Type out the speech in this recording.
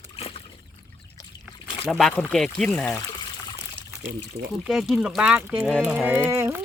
ลำบากคนแก่กินฮะ คนแก่กินลำบากเจ้ เออ น้องไห